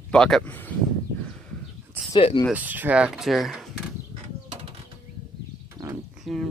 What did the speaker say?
Bucket. Let's sit in this tractor.